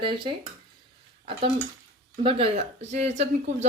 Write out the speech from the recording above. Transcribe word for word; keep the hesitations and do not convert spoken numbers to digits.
द्यायचे. आता बघा, जे याच्यात मी खूप.